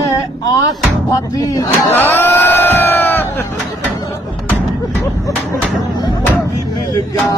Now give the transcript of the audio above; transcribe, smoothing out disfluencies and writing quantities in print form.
आंख भतीजा। मिल गया।